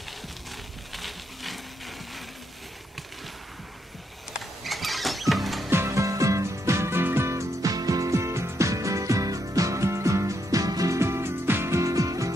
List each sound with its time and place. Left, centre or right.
0.9 s a sound: centre
4.3 s rodents: centre
5.3 s music: centre
5.7 s music: right
7.6 s music: right
11.0 s music: right